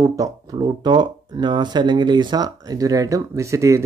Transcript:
Pluto NASA അല്ലെങ്കിൽ ഈസ ഇതുവരെയായിട്ടും visit.